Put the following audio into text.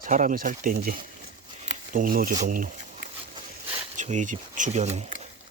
사람이 살 때 이제 농로죠, 농로. 저희 집 주변에.